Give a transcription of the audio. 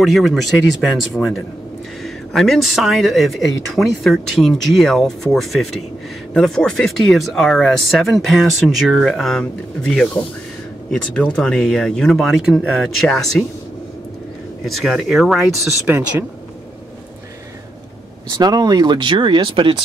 Here with Mercedes-Benz of Lynden. I'm inside of a 2013 GL450. Now the 450 is our 7-passenger vehicle. It's built on a unibody chassis. It's got air ride suspension. It's not only luxurious, but it's